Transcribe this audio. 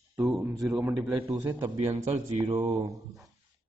2 0 का मल्टीप्लाई 2 से तब भी आंसर 0।